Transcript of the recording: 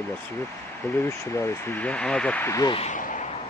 Yerleştirir. Kuruluş Şelalesi'ne giden ana cadde yol.